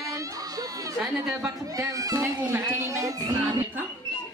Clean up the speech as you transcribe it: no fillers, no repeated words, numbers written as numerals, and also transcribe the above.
أنا دابا قدامكم الكلمات السابقة.